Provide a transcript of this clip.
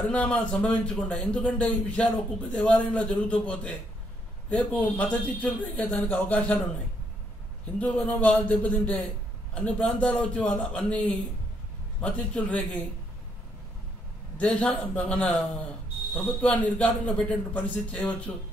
పరిణామాలు సంభవించకుండా, ఎందుకంటే ఈ విషయాలు ఒక్కొక్క దేవాలయంలో జరుగుతూ పోతే రేపు మత చిచ్చులు రేగేదానికి అవకాశాలు ఉన్నాయి. హిందూ మనోభావాలు దెబ్బతింటే అన్ని ప్రాంతాలు వచ్చి వాళ్ళ అన్ని మతచిచ్చులు రేగి మన ప్రభుత్వాన్ని ఇరకాటంలో పెట్టేటువంటి పరిస్థితి చేయవచ్చు.